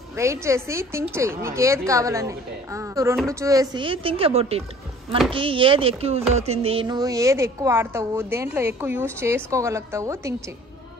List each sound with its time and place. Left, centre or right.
0.2 s a woman's voice: centre